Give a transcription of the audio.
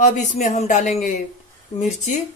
अब इसमें हम डालेंगे मिर्ची।